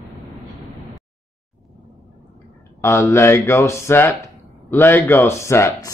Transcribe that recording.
A Lego set, Lego sets.